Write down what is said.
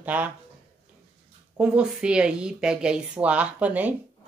Tá? Com você aí, pegue aí sua harpa, né?